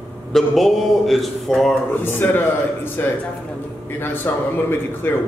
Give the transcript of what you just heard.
The ball is far removed. He said, Definitely. And I'm going to make it clear.